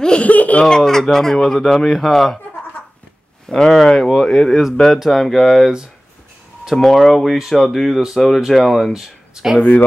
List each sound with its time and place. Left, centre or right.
0.2 s speech: left
0.7 s speech: centre
3.4 s speech: centre